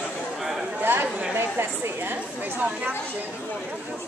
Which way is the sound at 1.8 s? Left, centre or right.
Right.